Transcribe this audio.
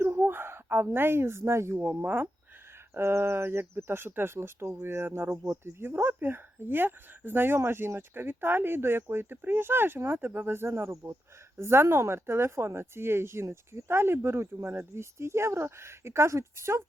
Подругу, а в неї знайома, якби та, що теж влаштовує на роботи в Європі, є знайома жіночка в Італії, до якої ти приїжджаєш, і вона тебе везе на роботу. За номер телефона цієї жіночки в Італії беруть у мене 200 євро і кажуть, все в